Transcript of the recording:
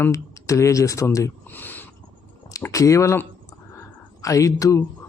తెలియజేస్తుంది. కేవలం 5.